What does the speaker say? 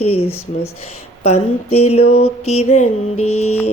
Christmas పంక్తిలోకి రండి.